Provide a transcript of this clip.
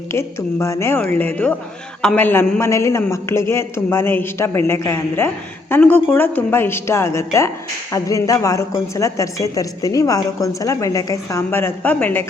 ತುಂಬಾ ಒಳ್ಳೆಯದು. ಆಮೇಲೆ ನಮ್ಮ ಮನೇಲಿ ನಮ್ಮ ಮಕ್ಕಳಿಗೆ ತುಂಬಾ ಇಷ್ಟ ಬೆಂಡೆಕಾಯಿ ಅಂದರೆ, ನನಗೂ ಕೂಡ ತುಂಬ ಇಷ್ಟ ಆಗುತ್ತೆ. ಅದರಿಂದ ವಾರಕ್ಕೊಂದ್ಸಲ ತರಿಸೇ ತರಿಸ್ತೀನಿ. ವಾರಕ್ಕೊಂದ್ಸಲ ಬೆಂಡೆಕಾಯಿ ಸಾಂಬಾರು ಅಥವಾ ಬೆಂಡೆಕಾಯಿ.